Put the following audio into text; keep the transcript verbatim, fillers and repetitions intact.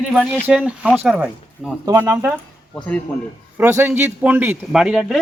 বানিয়েছেন। নমস্কার ভাই, তোমার নামটা? প্রসেনজিৎ পণ্ডিত। প্রসেনজিৎ পণ্ডিত, বাড়ির অ্যাড্রেস?